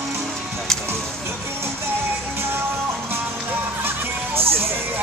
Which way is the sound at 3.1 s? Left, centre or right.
Right.